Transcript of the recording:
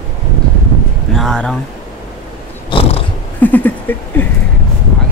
मैं आ रहा हूँ।